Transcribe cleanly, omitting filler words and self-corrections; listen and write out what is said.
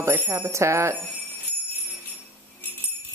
Wildlife habitat.